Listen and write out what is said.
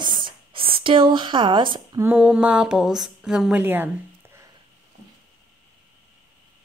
Still has more marbles than William.